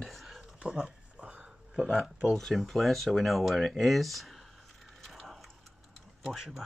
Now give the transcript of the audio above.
Put that bolt in place so we know where it is. Washer back.